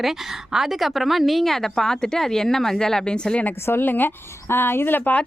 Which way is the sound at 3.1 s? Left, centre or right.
Left.